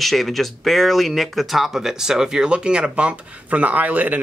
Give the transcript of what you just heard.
Shave and just barely nick the top of it. So if you're looking at a bump from the eyelid and